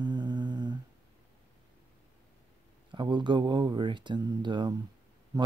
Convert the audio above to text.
I will go over it and